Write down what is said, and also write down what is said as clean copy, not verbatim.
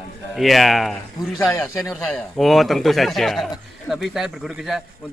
Iya. Guru saya, senior saya. Oh, tentu saja. Tapi saya berguru ke saya.